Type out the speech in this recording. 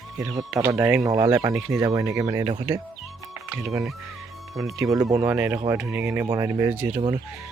এইডোখৰত তাৰপৰা ডাইৰেক্ট নলালে পানীখিনি যাব এনেকৈ মানে এইডোখৰতে। সেইটো কাৰণে তাৰমানে টিউবৱেলটো বনোৱা নাই, এইডোখৰ পৰা ধুনীয়াকৈ এনেকৈ বনাই দিম, যিহেতু মানে।